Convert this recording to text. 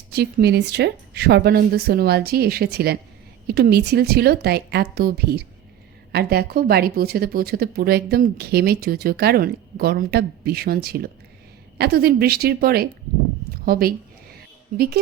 Chief minister Sarbananda সোনোয়ালজি এসেছিলেন। একটু মিছিল ছিল, তাই এত ভিড়। আর দেখো, বাড়ি পৌঁছতে পৌঁছতে পুরো একদম ঘেমে চোচো, কারণ গরমটা ভীষণ ছিল। এতদিন বৃষ্টির পরে হবেই। বিকেল।